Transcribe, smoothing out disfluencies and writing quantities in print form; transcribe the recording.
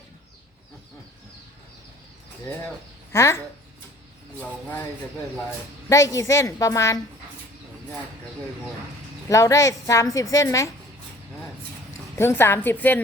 แล้ว ฮะ เราง่ายก็ได้หลาย ได้กี่เส้นประมาณ เรายากก็ได้น้อย เราได้30เส้นไหม นะ ถึง30เส้น